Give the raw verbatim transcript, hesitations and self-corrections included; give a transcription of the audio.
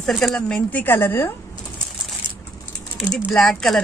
సరికల్లా మెంతి కలర్, ఇది black colour.